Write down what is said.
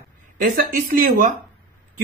ऐसा इसलिए हुआ।